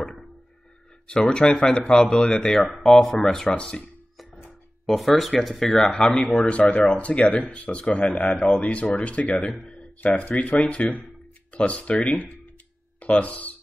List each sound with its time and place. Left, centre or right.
0.0 s a sound: centre
1.0 s speech: centre
4.8 s speech: centre
9.9 s speech: left